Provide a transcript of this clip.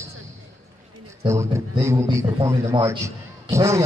They will be performing the march, Carry.